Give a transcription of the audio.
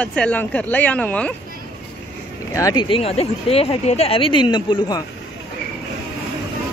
සෙල්ලම් කරලා යනවා. එයාට ඉතින් අද හිතේ හැටියට ඇවිදින්න පුළුවන්.